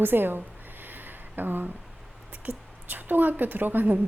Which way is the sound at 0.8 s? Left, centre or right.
Right.